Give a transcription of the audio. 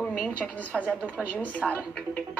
Por mim, tinha que desfazer a dupla Gil e Sara.